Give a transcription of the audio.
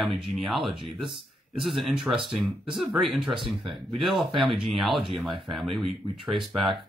Genealogy. This is a very interesting thing. We did a little family genealogy in my family. We traced back